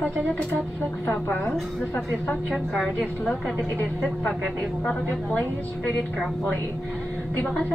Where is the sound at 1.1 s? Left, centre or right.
Left.